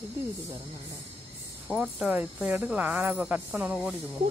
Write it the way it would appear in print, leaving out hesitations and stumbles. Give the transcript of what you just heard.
எப்படி இது பாரு நல்லா. ஃபோட்டோ இப்போ எடுக்கலாம், ஆனால் இப்போ கட் பண்ணோன்னா ஓடிடும்.